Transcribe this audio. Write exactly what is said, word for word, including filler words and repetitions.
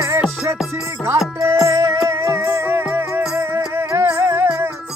এসেছি ঘাটে।